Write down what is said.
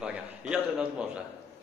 Uwaga, jadę nad morze.